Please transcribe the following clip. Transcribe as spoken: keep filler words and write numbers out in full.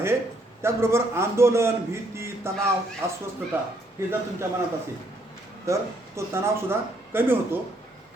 आहे. त्याचबरोबर आंदोलन, भीती, तणाव, अस्वस्थता हे जर तुमच्या मनात असेल तर तो तणावसुद्धा कमी होतो.